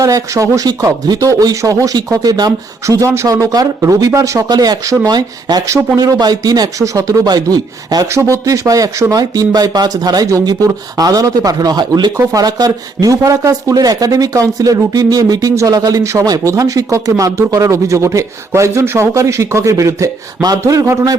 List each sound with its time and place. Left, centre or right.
0.0 s speech: right
2.8 s speech: right
4.4 s speech: right
8.0 s speech: right